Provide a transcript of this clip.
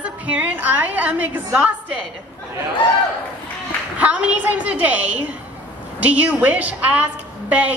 As a parent, I am exhausted. How many times a day do you wish, ask, beg,